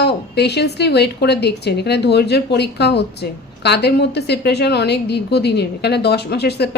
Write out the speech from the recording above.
Patiently wait করে দেখছেন। এখানে ধৈর্যের পরীক্ষা হচ্ছে। কাদের মধ্যে সেপারেশন অনেক দীর্ঘদিনের, এখানে 10 মাসের।